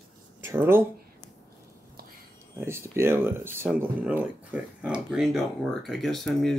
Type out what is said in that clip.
Turtle. I used to be able to assemble them really quick. Oh, green don't work. I guess I'm using